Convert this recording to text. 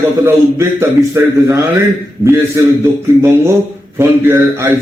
কতটা উদ্বেগ তা বিস্তারিত জানালেন বিএসএফ এর দক্ষিণবঙ্গ ফ্রন্টিয়ারের।